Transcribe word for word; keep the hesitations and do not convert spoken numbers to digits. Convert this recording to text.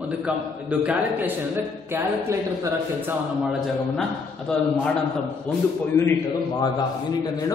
ಒಂದು ಕಂ ಇದು ಕ್ಯಾಲ್ಕುಲೇಷನ್ ಅಂದರೆ ಕ್ಯಾಲ್ಕುಲೇಟರ್ ಥರ ಕೆಲಸವನ್ನು ಮಾಡೋ ಜಾಗವನ್ನು ಅಥವಾ ಅದು ಮಾಡೋಂಥ ಒಂದು ಯೂನಿಟ್, ಅದು ಭಾಗ. ಯೂನಿಟ್ ಅಂದ್ರೇನು?